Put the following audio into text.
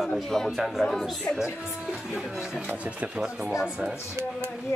Și la mulți ani, dragă nășică, aceste flori frumoase.